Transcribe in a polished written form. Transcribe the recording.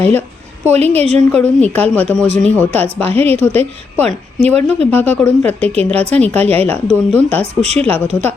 राहिलं. पोलिंग एजंटकडून निकाल मतमोजणी होताच बाहेर येत होते, पण निवडणूक विभागाकडून प्रत्येक केंद्राचा निकाल यायला 2-2 तास उशीर लागत होता.